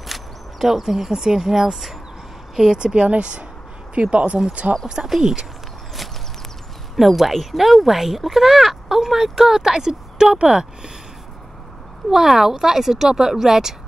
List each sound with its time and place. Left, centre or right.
0.0 s a sound: centre
0.7 s speech: centre
2.7 s speech: right
3.1 s speech: right
5.2 s speech: right
7.0 s speech: centre; by 10.7 s right
12.1 s speech: centre